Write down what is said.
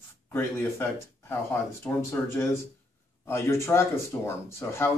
greatly affect how high the storm surge is. Your track of storm, so how